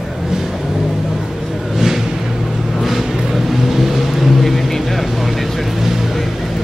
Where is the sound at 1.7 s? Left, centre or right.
Centre.